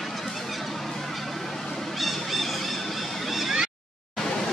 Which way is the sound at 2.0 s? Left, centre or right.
Centre.